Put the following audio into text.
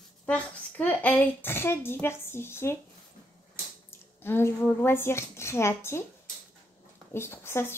Parce qu'elle est très diversifiée au niveau loisirs créatifs. Et je trouve ça